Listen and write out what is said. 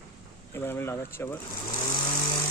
এবার আমি লাগাচ্ছি আবার।